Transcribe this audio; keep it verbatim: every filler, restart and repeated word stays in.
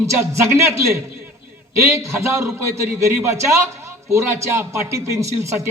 तुमच्या जगण्यातले एक हजार रुपये तरी गरीबाच्या पोराच्या पाटी पेन्सिलसाठी.